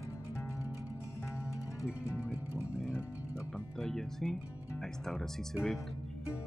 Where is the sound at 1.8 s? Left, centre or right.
Left.